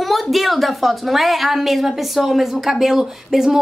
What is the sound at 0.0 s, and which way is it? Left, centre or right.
A woman's voice, centre.